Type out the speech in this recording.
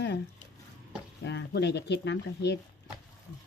อ จ้า ผู้ใดอยากเฮ็ดนำก็เฮ็ด